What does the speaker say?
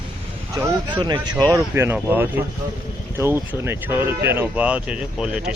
1406 રૂપિયાનો ભાવ છે. 1406 રૂપિયાનો ભાવ છે. ક્વોલિટી.